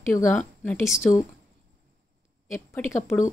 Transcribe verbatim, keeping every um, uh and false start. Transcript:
యాక్టివ్గా నటిస్తూ ఎప్పటికప్పుడు.